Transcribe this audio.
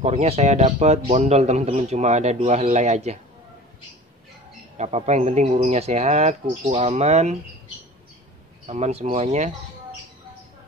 Ekornya saya dapat bondol teman-teman, cuma ada 2 helai aja. Gak apa-apa, yang penting burungnya sehat, kuku aman, aman semuanya.